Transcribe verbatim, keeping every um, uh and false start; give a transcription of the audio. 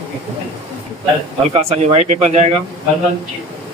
हल्का सा ये वाइट पेपर जाएगा।